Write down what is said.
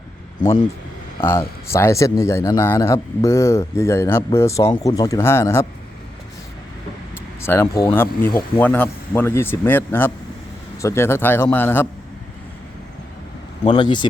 ม้วน สายเส้นใหญ่ๆหนาๆนะครับ เบอร์ใหญ่ๆนะครับ เบอร์2คูณ2.5นะครับ สายลำโพงนะครับ มี 6 ม้วนนะครับ ม้วนละ 20 เมตรนะครับ สนใจทักทายเข้ามานะครับ ม้วนละ 20